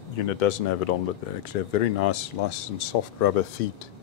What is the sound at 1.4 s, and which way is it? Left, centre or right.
Speech, left.